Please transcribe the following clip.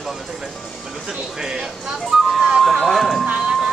มันรู้สึกโอเคอะ